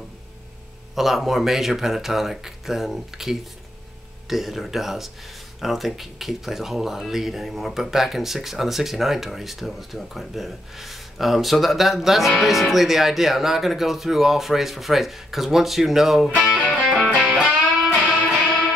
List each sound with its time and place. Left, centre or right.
0.9 s speech: centre
16.8 s music: centre
17.4 s music: centre